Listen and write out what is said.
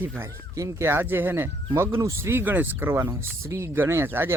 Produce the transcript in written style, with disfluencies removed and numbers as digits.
ભાઈ, કેમ કે આજે હે ને મગનું શ્રી ગણેશ કરવાનું. શ્રી ગણેશ આજે.